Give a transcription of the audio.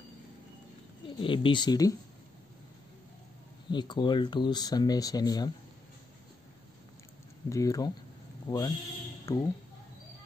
ABCD equal to summation m 0 1 2.